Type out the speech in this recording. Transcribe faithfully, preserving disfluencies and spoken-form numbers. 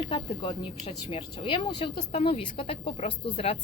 Kilka tygodni przed śmiercią. Jemu się to stanowisko tak po prostu z racji